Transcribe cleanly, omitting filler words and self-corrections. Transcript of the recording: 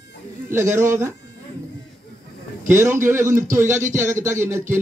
Le keroka. Kero ngewekun kiptoik ak ichek ak kitakinet kele.